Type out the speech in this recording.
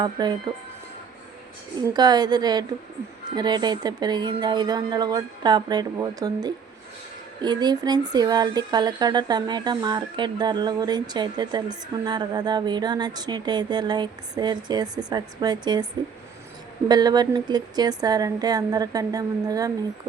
Rate. ఇంకా అయితే rate అయితే పెరిగింది. 500 కూడా టాప్ రేటు పోతుంది. ఇది ఫ్రెండ్స్ ఇవాళ కలకడ టమాటా మార్కెట్ ధరల గురించి అయితే తెలుసుకున్నారు కదా. వీడియో నచ్చినట్టయితే లైక్, షేర్ చేసి, సబ్స్క్రైబ్ చేసి bell button click చేస్తారంటే అందరికంటే ముందుగా మీకు.